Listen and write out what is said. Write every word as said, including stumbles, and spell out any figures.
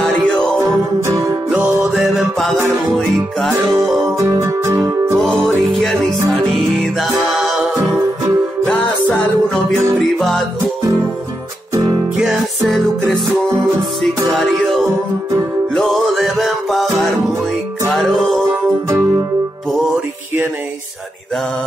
Lo deben pagar muy caro por higiene y sanidad. La salud no bien privado. Quien se lucre es un sicario. Lo deben pagar muy caro por higiene y sanidad.